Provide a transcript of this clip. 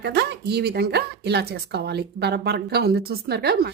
కదా, ఈ విధంగా ఇలా చేసుకోవాలి. బరబరగా ఉంది చూస్తున్నారు కదా.